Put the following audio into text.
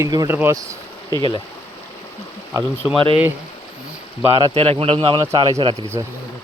3 kilometre प्रवास हे केलं आहे. अजून सुमारे 12-13 किलोमीटर अजून आम्हाला चालायचं रात्रीचं.